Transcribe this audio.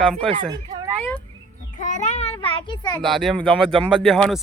કામ કરશે. ખવડાયું? ખરા, મારે બાકી છે. દાદી એમ જમવા જ બેહવાનું.